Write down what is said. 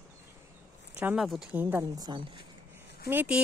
Schau mal, wo die Händel sind. Medi.